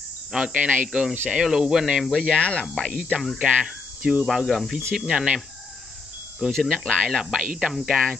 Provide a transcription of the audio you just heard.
Rồi cây này Cường sẽ giao lưu với anh em với giá là 700k, chưa bao gồm phí ship nha anh em. Cường xin nhắc lại là 700k.